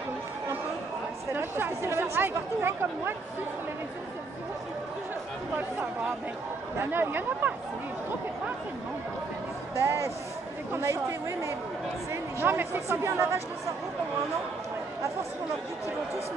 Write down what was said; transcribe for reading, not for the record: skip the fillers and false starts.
Un peu. Ce serait mal parce que c'est la même chose partout. Fais comme moi, tu sais, sur les réseaux sociaux, tu vas le savoir. Mais il y en a pas assez. Je trouve qu'il n'y a pas assez de monde pour venir. Ben, on a été, oui, mais c'est les gens ils ont Non, mais c'est comme ça. subi un lavage de cerveau pendant un an. À force qu'on leur dit qu'ils vont tous.